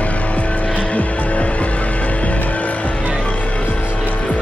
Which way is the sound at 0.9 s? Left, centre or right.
Left.